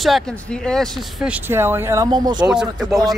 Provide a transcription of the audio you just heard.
Seconds, the ass is fishtailing, and I'm almost going into What was the